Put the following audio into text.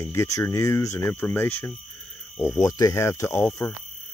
And get your news and information or what they have to offer.